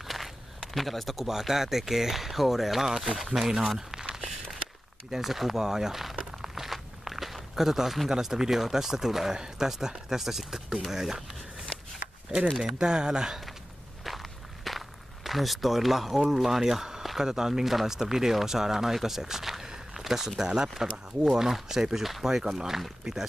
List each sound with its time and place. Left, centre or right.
0.0 s speech: centre
4.0 s a sound: centre
5.1 s speech: centre
6.3 s walk: centre
8.1 s speech: centre
12.7 s speech: centre
14.0 s walk: centre
16.3 s speech: centre